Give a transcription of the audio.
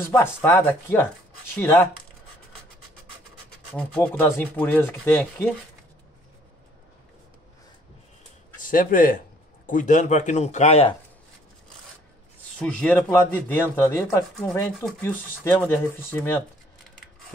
Desbastada aqui, ó. Tirar um pouco das impurezas que tem aqui. Sempre cuidando para que não caia sujeira pro lado de dentro ali, para que não venha entupir o sistema de arrefecimento.